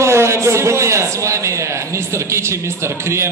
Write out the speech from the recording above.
Сегодня с вами мистер Кичи, мистер Крем.